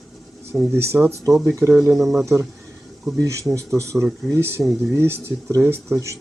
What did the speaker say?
70, 100 бекерелі на метр кубічний, 148, 200, 300,